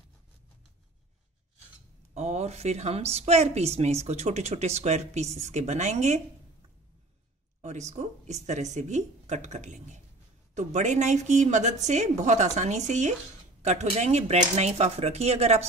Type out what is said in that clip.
और फिर हम स्क्वायर पीस में इसको छोटे छोटे स्क्वायर पीस इसके बनाएंगे और इसको इस तरह से भी कट कर लेंगे। तो बड़े नाइफ की मदद से बहुत आसानी से ये कट हो जाएंगे। ब्रेड नाइफ आप रखिए अगर आप।